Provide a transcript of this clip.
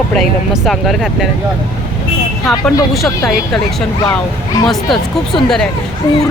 कपडा एकदम मस्त अंगावर घातल्यानंतर. हा पण बघू शकता एक कलेक्शन. वाव, मस्तच, खूप सुंदर आहे पूर्ण.